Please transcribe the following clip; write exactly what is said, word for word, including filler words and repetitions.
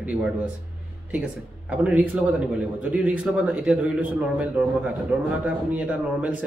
ৰিৱাৰ্ডো আছে, ঠিক আছে। আপুনি ৰিস্ক ল'ব জানিব লাগিব। যদি ৰিস্ক ল'ব, এতিয়া ধৰি লৈছোঁ নৰ্মেল দৰমহা এটা দৰমহা এটা আপুনি এটা নৰ্মেল।